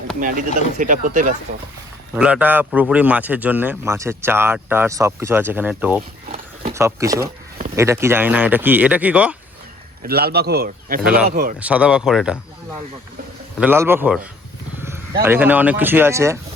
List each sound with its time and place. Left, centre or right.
0.2 s speech: right
2.1 s speech: centre
10.0 s speech: right
11.0 s speech: centre
11.3 s speech: right
11.6 s speech: centre
13.6 s speech: centre